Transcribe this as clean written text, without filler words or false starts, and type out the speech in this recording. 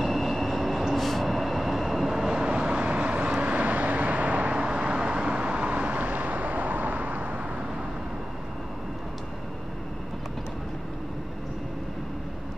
(no speech)